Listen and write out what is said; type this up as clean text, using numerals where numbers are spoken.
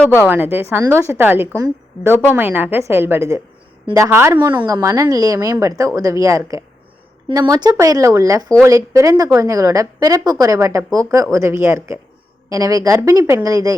டோபாவானது சந்தோஷத்தை அளிக்கும் டோபமைனாக செயல்படுது. இந்த ஹார்மோன் உங்கள் மனநிலையை மேம்படுத்த உதவியாக இருக்குது. இந்த மொச்சப்பயிரில் உள்ள ஃபோலேட் பிறந்த குழந்தைகளோட பிறப்பு குறைபாட்டை போக்க உதவியாக இருக்குது. எனவே கர்ப்பிணி பெண்கள் இதை